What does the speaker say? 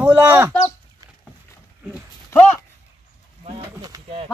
Hula.